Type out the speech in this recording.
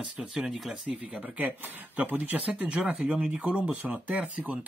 Situazione di classifica, perché dopo 17 giornate gli uomini di Colombo sono terzi con